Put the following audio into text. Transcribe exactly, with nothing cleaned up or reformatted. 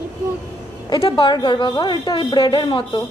এটা বার্গার বাবা, এটা ওই ব্রেডের মতো।